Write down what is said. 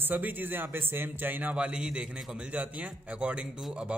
सभी चीजें यहाँ पे सेम चाइना वाली ही देखने को मिल जाती हैं अकॉर्डिंग टू।